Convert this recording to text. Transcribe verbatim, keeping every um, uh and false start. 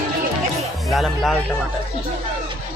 लालम लाल टमाटर।